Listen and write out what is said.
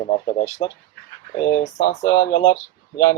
Arkadaşlar. Sansevieryalar yani.